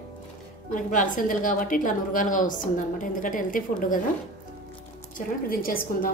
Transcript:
మనకి ఇప్పుడు అలసందలు కాబట్టి ఇట్లా నురగాలుగా వస్తుంది అనమాట, ఎందుకంటే హెల్తీ ఫుడ్ కదా. చూడండి, ఇప్పుడు దించేసుకుందాం.